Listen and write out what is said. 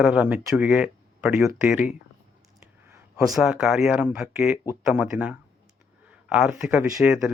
ಇತರರ ಮೆಚ್ಚುಗೆ ಪಡೆಯುತ್ತೀರಿ. ಹೊಸ ಕಾರ್ಯಾರಂಭಕ್ಕೆ ಉತ್ತಮ ದಿನ. ಆರ್ಥಿಕ ವಿಷಯದಲ್ಲಿ.